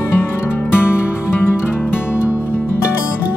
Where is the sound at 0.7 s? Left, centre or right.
Left.